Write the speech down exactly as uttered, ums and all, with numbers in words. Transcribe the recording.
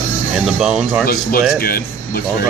And the bones aren't split. Looks, Looks good. Looks Bones very